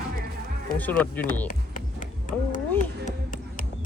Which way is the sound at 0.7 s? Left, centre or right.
Centre.